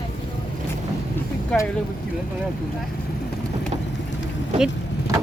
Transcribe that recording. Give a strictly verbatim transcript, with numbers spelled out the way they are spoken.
ปิ้งไก่เลยไปกินแล้วก็แล้วกิน กิน